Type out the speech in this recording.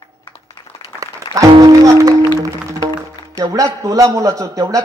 काय कमी वाक्य, तेवढ्याच तोला मोलाचं, तेवढ्याच.